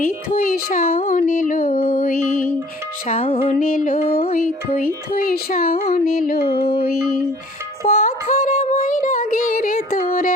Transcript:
থই শাওনে লই, শাওনে লই, থই থই শাওনে লই। পথরা বৈরাগীরে তোর।